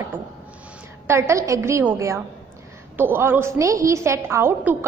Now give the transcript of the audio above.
Turtle agree हो गया तो, और उसने ही set out to.